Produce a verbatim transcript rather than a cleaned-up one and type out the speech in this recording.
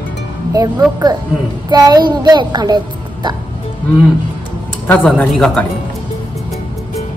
え、僕、うん、全員でカレー作った。うん。タツは何係？